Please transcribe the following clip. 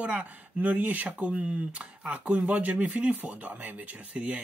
Non riesce a coinvolgermi fino in fondo. A me invece la serie